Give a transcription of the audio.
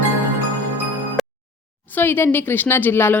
So ఇదండి కృష్ణా జిల్లాలో.